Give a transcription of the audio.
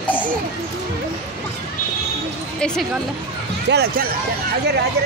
ऐसे कर ले। चल, चल, चल, आगे रे, आगे रे।